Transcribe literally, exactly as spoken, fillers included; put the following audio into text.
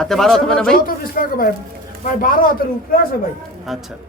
হাতে বারো হাত হবে না ভাই? যত পিস লাগে ভাই, ভাই বারো হাতের উপরে আছে ভাই। আচ্ছা।